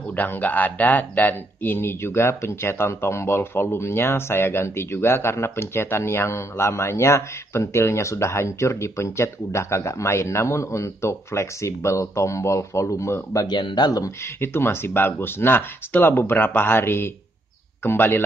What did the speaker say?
Udah nggak ada, dan ini juga pencetan tombol volumenya saya ganti juga karena pencetan yang lamanya pentilnya sudah hancur, dipencet udah kagak main. Namun untuk fleksibel tombol volume bagian dalam itu masih bagus. Nah, setelah beberapa hari kembali.